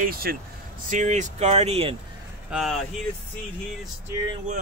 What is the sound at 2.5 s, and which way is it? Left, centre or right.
Speech, centre.